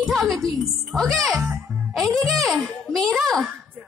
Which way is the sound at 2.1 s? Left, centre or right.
Centre.